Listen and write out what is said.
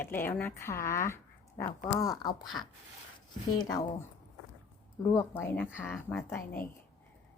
แล้วนะคะ เราก็เอาผัก ที่เรา ลวกไว้นะคะ มาใส่ใน